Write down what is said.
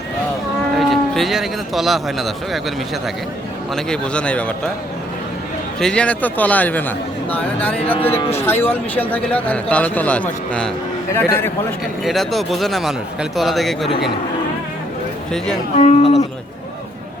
এই যে ফ্রিজিয়ানে কিন্তু তলা হয় না দর্শক, একবার মিশে থাকে, অনেকেই বোঝে না এই ব্যাপারটা। ফ্রিজিয়ানে তো তলা আসবে না। না, এটা ডাইরেক্ট, এটা যদি একটু সাইওয়াল মিশাল থাকিলে। হ্যাঁ, তাহলে তলা আসবে। হ্যাঁ। এটা ডাইরেক্ট হলস্টাইন। এটা তো বোঝে না মানুষ, খালি তলা দেখে গরু কিনে। ফ্রিজিয়ান ভালো আছে ভাই।